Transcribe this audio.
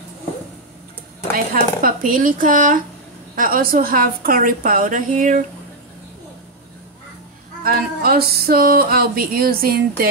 I have paprika. I also have curry powder here. And also I'll be using the